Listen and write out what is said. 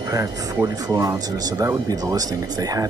Pack 44 ounces, so that would be the listing if they had.